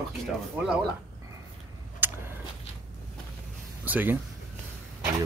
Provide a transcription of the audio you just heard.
Stuff. Hola, hola. Say again?